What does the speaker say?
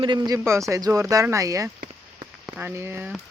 रिमझिम पाऊस आहे, जोरदार नाही आहे. आणि.